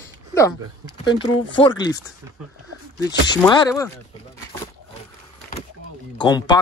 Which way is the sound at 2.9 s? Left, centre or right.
Centre.